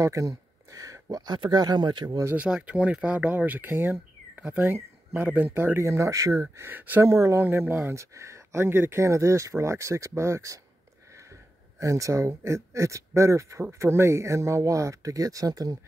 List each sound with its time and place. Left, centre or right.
0.0 s speech: right
2.3 s speech: centre; by 6.7 s right
6.7 s speech: right
7.0 s speech: right
7.3 s speech: right
11.8 s speech: right